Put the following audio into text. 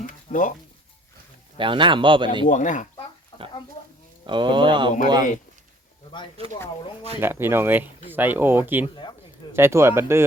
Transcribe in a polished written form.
เนาะ ไปเอาน้ำบ่บัดนี้? บ่วงนะ โอ้ เอาบ่วง และพี่น้องเอ้ย ใส่โอกิน ใส่ถ้วยบัดเดือ